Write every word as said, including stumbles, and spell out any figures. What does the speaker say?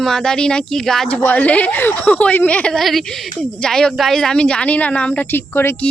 মাদারি না কি গাছ বলে, ওই মেদারি। যাই হোক গাইজ, আমি জানি না নামটা ঠিক করে কি।